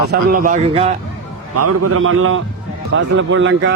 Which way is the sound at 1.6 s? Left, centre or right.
Right.